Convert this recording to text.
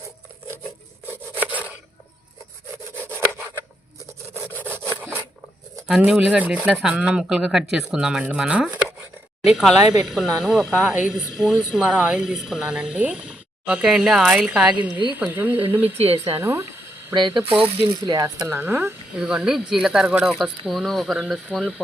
అన్ని ఉల్లిగడ్డలు ఇట్లా సన్న ముక్కలుగా కట్ చేసుకుందామండి మనం. కళాయి పెట్టుకున్నాను. ఒక 5 స్పూన్లు సుమారు ఆయిల్ తీసుకున్నానండి. ఓకే అండి, ఆయిల్ కాగింది. కొంచెం ఎండుమిర్చి వేసాను. ఇప్పుడైతే పోపు దినుసులు వేస్తున్నాను. ఇదిగోండి, జీలకర్ర కూడా ఒక స్పూను, ఒక 2 స్పూన్లు.